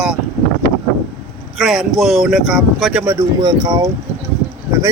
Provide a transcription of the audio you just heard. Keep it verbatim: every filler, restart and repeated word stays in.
แกรนด์เวิลด์นะครับ ก็จะมาดูเมืองเขา แต่ก็